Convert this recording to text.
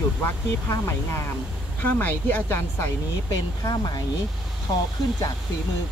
หยุดวักที่ผ้าไหมงาม ผ้าไหมที่อาจารย์ใส่นี้เป็นผ้าไหมทอขึ้นจากฝีมือ